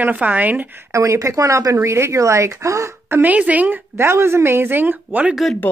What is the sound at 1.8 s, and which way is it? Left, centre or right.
Speech, right.